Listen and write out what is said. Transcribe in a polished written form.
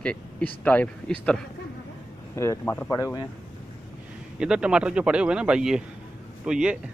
कि इस तरफ टमाटर पड़े हुए हैं। इधर टमाटर जो पड़े हुए हैं ना भाई, ये तो ये।